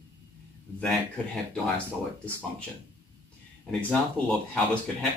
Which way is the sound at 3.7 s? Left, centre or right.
Centre.